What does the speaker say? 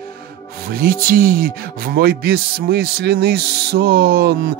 Влети в мой бессмысленный сон.